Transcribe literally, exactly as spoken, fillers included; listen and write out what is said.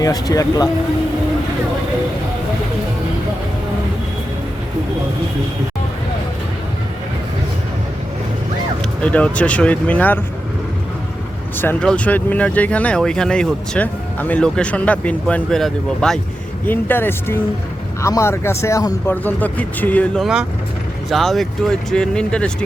আসছি একলা। এটা হচ্ছে শহীদ মিনার, সেন্ট্রাল শহীদ মিনার যেখানে ওইখানেই হচ্ছে। আমি লোকেশনটা পিন পয়েন্ট করে দিব। ভাই ইন্টারেস্টিং আমার কাছে এখন পর্যন্ত কিচ্ছুই হইল না, যাও একটু ওই ট্রেন ইন্টারেস্টিং।